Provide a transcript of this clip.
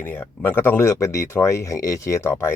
เนี่ยมันก็ต้องเลือกเป็นดีทรอยต์แห่งเอเชียต่อไป